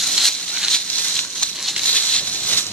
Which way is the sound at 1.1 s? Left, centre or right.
Centre.